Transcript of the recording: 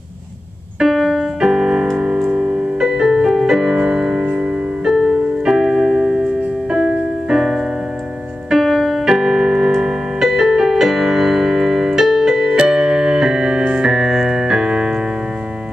(no speech)